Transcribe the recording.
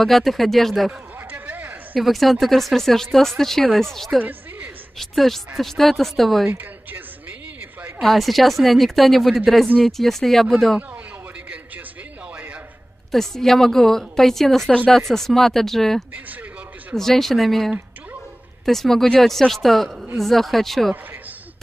Богатых одеждах. И Бхактивинода Тхакур спросил: что случилось? Что это с тобой? А сейчас меня никто не будет дразнить, если я буду. То есть я могу пойти наслаждаться с Матаджи, с женщинами. То есть могу делать все, что захочу.